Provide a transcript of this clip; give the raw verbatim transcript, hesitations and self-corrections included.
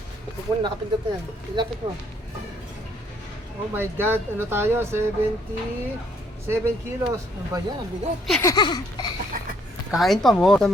Huwag mo na, nakapindot na yan. Ilapit mo. Oh my God, ano tayo? seventy-seven kilos. Ano ba yan? Ang bigat. Kain pa mo.